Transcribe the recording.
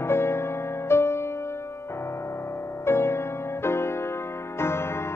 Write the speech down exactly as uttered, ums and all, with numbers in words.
(no speech)